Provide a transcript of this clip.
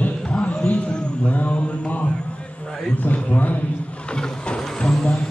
Ty Deacon round him off. Right. Looks like Brian come back.